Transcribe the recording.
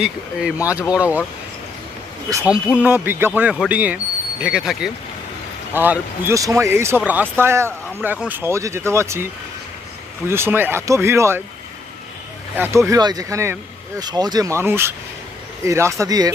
ঠিক এই মাঝ বরাবর সম্পূর্ণ বিজ্ঞাপনের হোর্ডিংয়ে ঢেকে থাকে। আর পুজোর সময় এই সব রাস্তায় আমরা এখন সহজে যেতে পারছি। পুজোর সময় এত ভিড় হয়, এত ভিড় হয় যেখানে সহজে মানুষ এই রাস্তা দিয়ে।